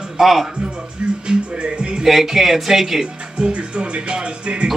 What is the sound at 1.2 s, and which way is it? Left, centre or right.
Speech, right.